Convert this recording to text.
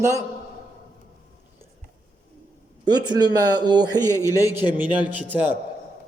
Ütlü mâ uhiye ileyke minel kitab.